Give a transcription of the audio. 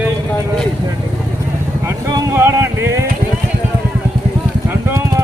Condom వాడండి, condom.